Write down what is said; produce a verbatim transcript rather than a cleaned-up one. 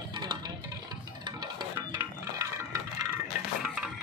(no speech)